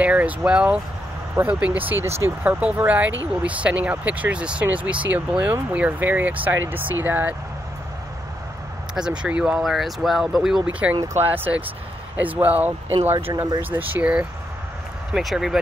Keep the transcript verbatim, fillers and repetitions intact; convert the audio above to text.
There as well. We're hoping to see this new purple variety. We'll be sending out pictures as soon as we see a bloom. We are very excited to see that, as I'm sure you all are as well. But we will be carrying the classics as well in larger numbers this year to make sure everybody